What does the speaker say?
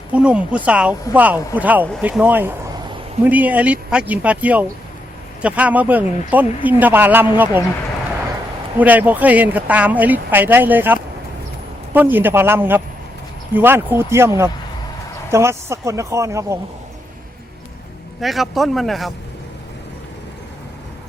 ผู้หนุ่มผู้สาวผู้บ่าวผู้เฒ่าเด็กน้อย มื้อนี้ไอริสพากินพาเที่ยว จะพามาเบิ่งต้นอินทผลัมครับผม ผู้ใดบ่เคยเห็นก็ตามไอริสไปได้เลยครับ ต้นอินทผลัมครับ อยู่บ้านคูเตียมครับ จังหวัดสกลนครครับผม ได้ครับต้นมันนะครับ